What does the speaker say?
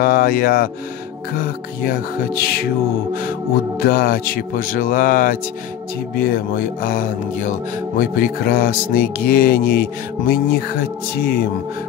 Как я хочу удачи пожелать тебе, мой ангел, мой прекрасный гений. Мы не хотим,